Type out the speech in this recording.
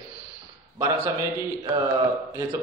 Baron Samedi heeft.